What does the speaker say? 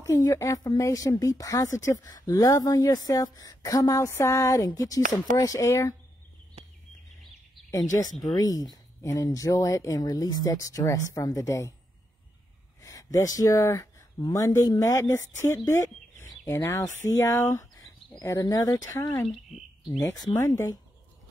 In your affirmation, be positive, love on yourself, come outside and get you some fresh air and just breathe and enjoy it and release that stress from the day. That's your Monday Madness tidbit, and I'll see y'all at another time next Monday.